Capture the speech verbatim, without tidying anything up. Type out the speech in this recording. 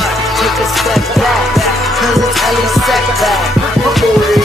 Take a step back, cause it's Ellie setback.